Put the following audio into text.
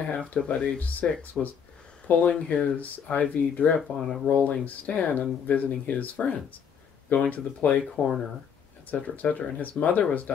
A half to about age 6, was pulling his IV drip on a rolling stand and visiting his friends, going to the play corner, et cetera, et cetera. And his mother was